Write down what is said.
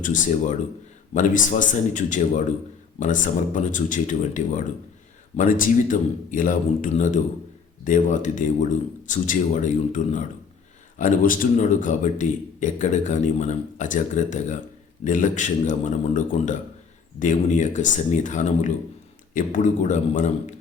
చూసేవాడు, మన విశ్వాసాన్ని చూచేవాడు, మన సమర్పణ చూచేటువంటి వాడు. మన జీవితం ఎలా ఉంటున్నదో దేవాతి దేవుడు చూచేవాడై ఉంటున్నాడు. ఆయన వస్తున్నాడు కాబట్టి ఎక్కడ కానీ మనం అజాగ్రత్తగా, నిర్లక్ష్యంగా మనం ఉండకుండా దేవుని యొక్క సన్నిధానములో ఎప్పుడు కూడా మనం.